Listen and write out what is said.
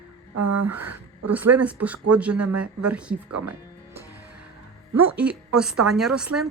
Рослини з пошкодженими верхівками. Ну і остання рослинка.